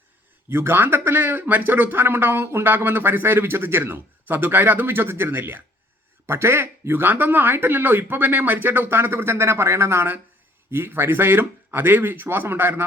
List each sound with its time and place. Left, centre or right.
0.5 s speech: right